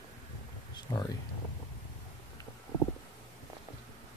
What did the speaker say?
Sorry.